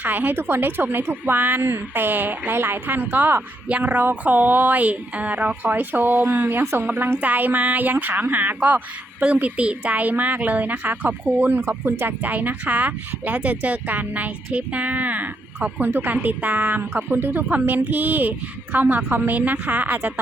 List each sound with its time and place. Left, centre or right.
0.0 s a woman's voice: right
3.7 s a woman's voice: right
16.9 s a woman's voice: right
17.5 s speech: right